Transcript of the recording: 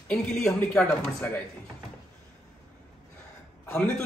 इनके लिए हमने क्या डॉक्यूमेंट्स लगाए थे? हमने तो।